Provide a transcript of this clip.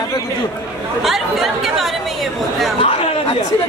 हर film के बारे में ये बोलते हैं। अच्छी।